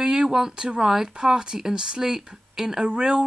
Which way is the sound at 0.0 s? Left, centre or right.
Centre.